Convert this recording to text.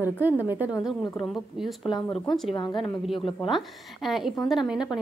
இருக்குது. இந்த மெத்தட் வந்து உங்களுக்கு ரொம்ப யூஸ்ஃபுல்லாகவும் இருக்கும். சரி வாங்க நம்ம வீடியோக்குள்ளே போகலாம். இப்போ வந்து நம்ம என்ன பண்ணி